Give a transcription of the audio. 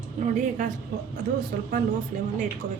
ನೋಡಿ, ಈಗ ಅದು ಸ್ವಲ್ಪ ಲೋ ಫ್ಲೇಮಲ್ಲೇ ಇಟ್ಕೋಬೇಕು.